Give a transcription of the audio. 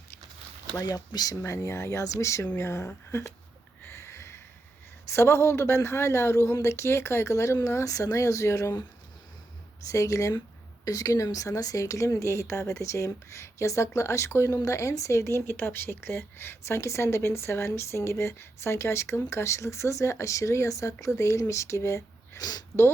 Vallahi yapmışım ben ya, yazmışım ya. Sabah oldu, ben hala ruhumdaki kaygılarımla sana yazıyorum. Sevgilim, üzgünüm sana sevgilim diye hitap edeceğim. Yasaklı aşk oyunumda en sevdiğim hitap şekli. Sanki sen de beni severmişsin gibi. Sanki aşkım karşılıksız ve aşırı yasaklı değilmiş gibi.